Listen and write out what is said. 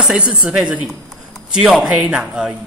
谁是雌配子体？只有胚囊而已。